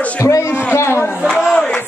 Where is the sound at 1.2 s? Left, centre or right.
Centre.